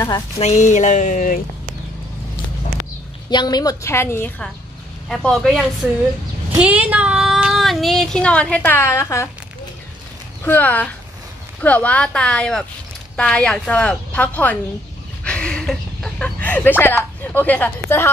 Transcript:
นะคะนี่เลย ยังไม่หมดแค่นี้ค่ะ แอปเปิลก็ยังซื้อที่นอนนี่ที่นอนให้ตานะคะ เผื่อว่าตาแบบตาอยากจะแบบพักผ่อน ไม่ใช่ละโอเคค่ะจะทำ